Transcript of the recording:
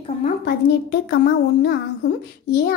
18, 1 ஆகும். ஏ.